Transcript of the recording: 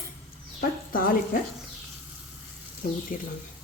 இப்போ தாளிப்பை ஊற்றிடலாம்.